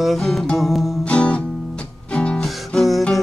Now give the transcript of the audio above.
Love you more.